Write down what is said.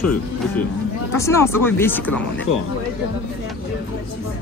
美味しい。私のはすごいベーシックだもんね。そう。